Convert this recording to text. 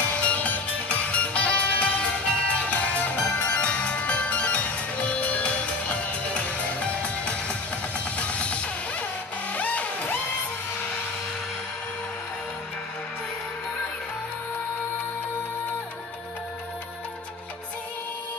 (no speech)